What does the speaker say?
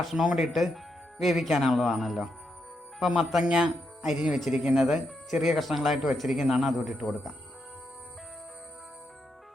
കഷ്ണവും കൂടി ഇട്ട് വേവിക്കാനുള്ളതാണല്ലോ. അപ്പോൾ മത്തങ്ങ അരിഞ്ഞ് വെച്ചിരിക്കുന്നത് ചെറിയ കഷ്ണങ്ങളായിട്ട് വെച്ചിരിക്കുന്നതാണ്, അതുകൂടി ഇട്ട് കൊടുക്കാം.